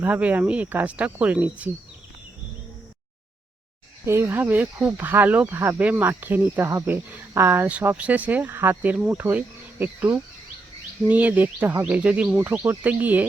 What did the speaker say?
এইভাবে আমি এই কাজটা করে নিচ্ছি। এইভাবে খুব ভালোভাবে মাখিয়ে নিতে হবে। আর সবশেষে হাতের মুঠোয় একটু নিয়ে দেখতে হবে, যদি মুঠো করতে গিয়ে।